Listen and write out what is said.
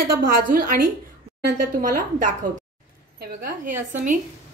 आता भाजून आणि नंतर तुम्हाला दाखवते. हे बघा, हे असं मी.